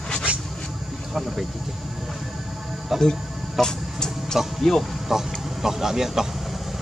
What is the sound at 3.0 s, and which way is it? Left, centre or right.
Music, centre.